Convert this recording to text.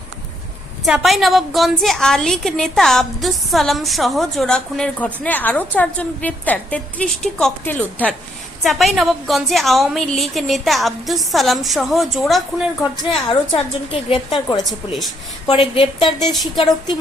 চাঁপাইনবাবগঞ্জে আলীগ নেতা আব্দুস সালাম সহ জোড়া খুনের ঘটনায় আরও চারজন গ্রেপ্তার, 33টি ককটেল উদ্ধার। চাঁপাইনবাবগঞ্জে আওয়ামী লীগ নেতা আব্দুস সালাম সহ জোড়া খুনের ঘটনায় আরও চারজনকে গ্রেপ্তার করেছে পুলিশ। পরে গ্রেপ্তারদের স্বীকারোক্তি।